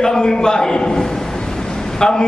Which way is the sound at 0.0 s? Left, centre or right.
Left.